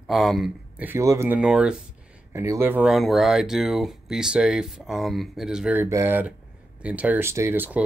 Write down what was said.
If you live in the north and you live around where I do, be safe. It is very bad. The entire state is closed.